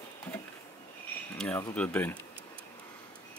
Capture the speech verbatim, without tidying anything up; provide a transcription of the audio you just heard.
Yeah, look at the bin.